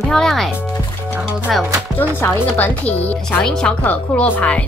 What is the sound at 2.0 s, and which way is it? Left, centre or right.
Speech, left.